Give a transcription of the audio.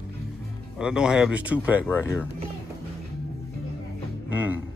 But I don't have this 2-pack right here.